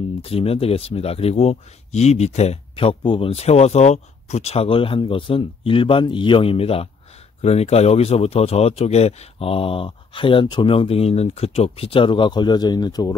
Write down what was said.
드리면 되겠습니다. 그리고 이 밑에 벽 부분 세워서 부착을 한 것은 일반 이형입니다. 그러니까 여기서부터 저쪽에 하얀 조명등이 있는 그쪽 빗자루가 걸려져 있는 쪽으로.